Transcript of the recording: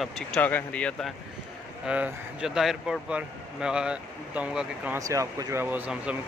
सब ठीक ठाक है, खैरियत है। जद्दा एयरपोर्ट पर मैं बताऊंगा कि कहाँ से आपको जो है वो ज़मज़म।